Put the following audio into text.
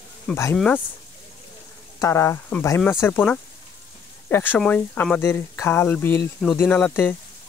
ভাইম মাছ, তারা ভাইম মাছের পোনা। একসময় আমাদের খাল, বিল, নদী নালাতে।